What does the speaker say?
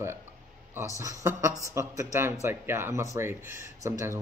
But also at the time, it's like, yeah, I'm afraid sometimes.